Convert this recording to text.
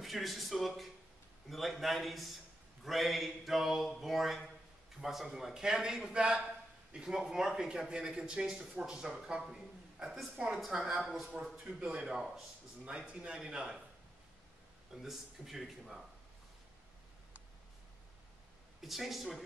Computers used to look in the late 90s, gray, dull, boring. Combine something like candy with that, you come up with a marketing campaign that can change the fortunes of a company. At this point in time, Apple was worth $2 billion. This is 1999 when this computer came out. It changed the way